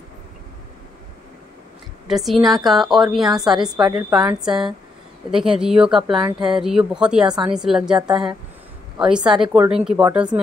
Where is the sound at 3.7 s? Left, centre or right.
Centre.